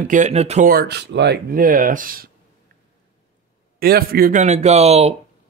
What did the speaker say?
Getting a torch like this, if you're going to go